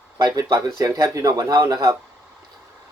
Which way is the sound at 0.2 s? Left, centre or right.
Right.